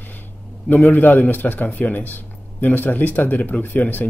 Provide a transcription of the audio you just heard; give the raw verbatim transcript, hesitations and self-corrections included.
No me he olvidado de nuestras canciones, de nuestras listas de reproducciones en.